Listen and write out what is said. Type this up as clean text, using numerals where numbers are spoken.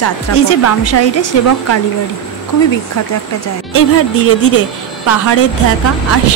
যাত্রা। এই যে বাম সাইডে সেবক কালীবাড়ি, খুবই বিখ্যাত একটা জায়গা। এবার ধীরে ধীরে পাহাড়ের ধাক্কা আর